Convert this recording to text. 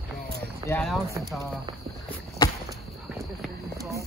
Yeah, that one's too tall.